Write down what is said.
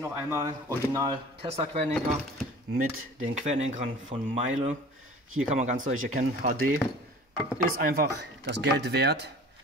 Noch einmal Original Tesla Querlenker mit den Querlenkern von Meyle. Hier kann man ganz deutlich erkennen, HD ist einfach das Geld wert.